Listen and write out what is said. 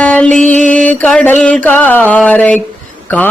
கடல் காரை.